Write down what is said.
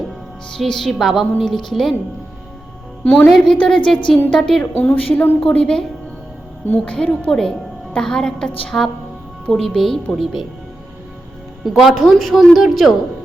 শ্রী শ্রী বাবামণি লিখিলেন, মনের ভিতরে যে চিন্তাটির অনুশীলন করিবে, মুখের উপরে তাহার একটা ছাপ পড়িবেই পড়িবে। গঠন সৌন্দর্য।